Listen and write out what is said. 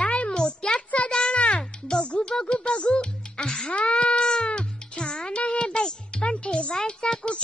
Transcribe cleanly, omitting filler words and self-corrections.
काय मोत्याचा दाणा. बघू बघू बघू. आहा, छान आहे बाई, पण ठेवायचा कुठे?